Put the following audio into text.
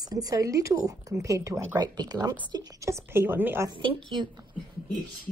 And so little compared to our great big lumps. Did you just pee on me? I think you... Yes.